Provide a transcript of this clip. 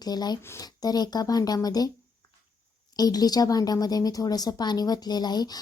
घेतलेला आहे. तर एका भांड्यामध्ये, इडलीच्या भांड्यामध्ये मी थोडंसं पाणी वतलेलं आहे.